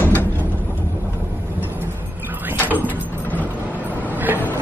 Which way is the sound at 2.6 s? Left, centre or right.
Right.